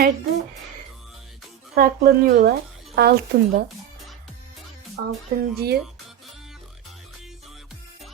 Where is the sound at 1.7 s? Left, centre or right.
Right.